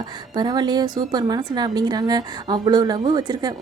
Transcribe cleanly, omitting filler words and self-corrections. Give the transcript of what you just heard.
பரவாயில்லையே, சூப்பர் மனசுடா அப்படிங்கிறாங்க. அவ்வளோ லவ் வச்சிருக்க.